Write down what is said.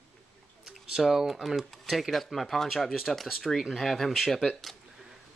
So I'm going to take it up to my pawn shop just up the street and have him ship it.